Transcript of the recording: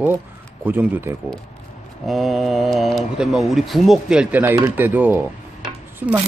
고정도 되고, 그다음에 우리 부목 될 때나 이럴 때도 쓸만.